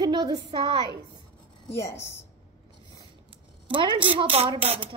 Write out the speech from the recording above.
Know the size. Yes. Why don't you help out about the